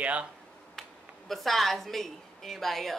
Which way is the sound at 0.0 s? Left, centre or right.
Right.